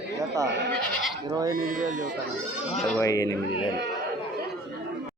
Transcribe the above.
జత 28,000 చెబుతాను. 28,000.